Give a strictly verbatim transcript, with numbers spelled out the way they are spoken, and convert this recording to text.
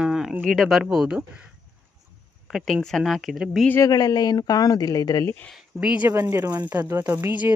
ಗಿಡ ಬರ್ಬೋದು ಕಟ್ಟಿಂಗ್ಸನ್ನು ಹಾಕಿದರೆ. ಬೀಜಗಳೆಲ್ಲ ಏನು ಕಾಣುವುದಿಲ್ಲ ಇದರಲ್ಲಿ, ಬೀಜ ಬಂದಿರುವಂಥದ್ದು ಅಥವಾ ಬೀಜ.